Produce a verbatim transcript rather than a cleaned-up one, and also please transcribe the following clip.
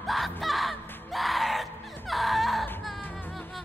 Basta!